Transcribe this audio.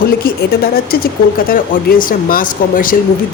তাহলে কি এটা দাঁড়াচ্ছে যে কলকাতার অডিয়েন্সরা mass commercial movie?